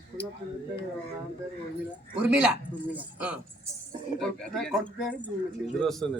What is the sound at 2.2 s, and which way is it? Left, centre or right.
A man's voice, centre.